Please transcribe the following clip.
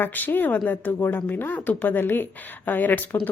ದ್ರಾಕ್ಷಿ, ಒಂದು 10 ಗೋಡಂಬಿನ ತುಪ್ಪದಲ್ಲಿ 2 ಸ್ಪೂನ್.